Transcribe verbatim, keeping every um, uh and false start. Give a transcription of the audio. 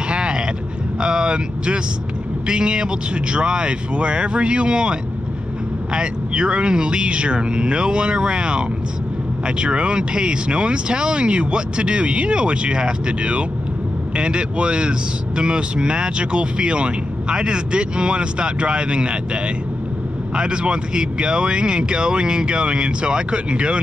Had. Um, just being able to drive wherever you want at your own leisure, no one around, at your own pace. No one's telling you what to do. You know what you have to do. And it was the most magical feeling. I just didn't want to stop driving that day. I just wanted to keep going and going and going until I couldn't go.